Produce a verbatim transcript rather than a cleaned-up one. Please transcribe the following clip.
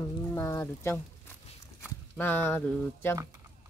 まるちゃん、まるちゃん。